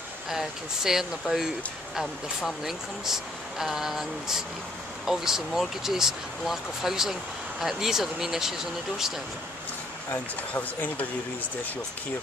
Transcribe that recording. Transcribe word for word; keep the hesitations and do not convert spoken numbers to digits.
Uh, concern about um, their family incomes and obviously mortgages, lack of housing. Uh, these are the main issues on the doorstep. And has anybody raised the issue of care?